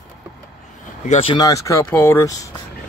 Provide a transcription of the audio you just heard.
You got your nice cup holders.